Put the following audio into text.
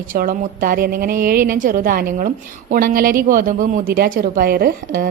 ചോളം, മുത്താറി എന്നിങ്ങനെ 7 ഇനം ചെറുധാന്യങ്ങളും ഉണങ്ങലരി, ഗോതമ്പ്, മുതിര, ചെറുപയർ,